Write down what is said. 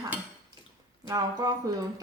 ค่ะ เราก็คือ